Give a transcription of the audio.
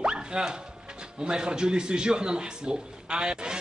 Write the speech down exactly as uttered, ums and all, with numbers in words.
آه هما يخرجوا les sujets وحنا نحصلوا.